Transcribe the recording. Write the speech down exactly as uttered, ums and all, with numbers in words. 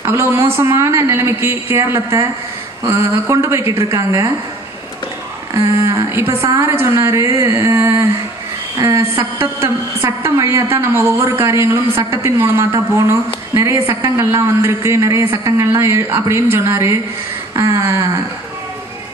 அவ்வளோ மோசமான நிலைமைக்கு கேரளத்தை கொண்டு போய்கிட்டு இருக்காங்க. இப்போ சாரு சொன்னார், சட்டத்தை சட்டம் வழியாக தான் நம்ம ஒவ்வொரு காரியங்களும் சட்டத்தின் மூலமாக தான் போகணும், நிறைய சட்டங்கள்லாம் வந்திருக்கு, நிறைய சட்டங்கள்லாம் அப்படின்னு சொன்னார்.